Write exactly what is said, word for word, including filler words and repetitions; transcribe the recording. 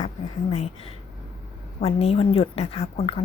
ข้างใน วันนี้วันหยุดนะคะ คนค่อน